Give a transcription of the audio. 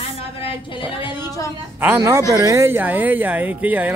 Ah, no, pero el Chele lo había dicho. Ah, no, pero ella, es que ella.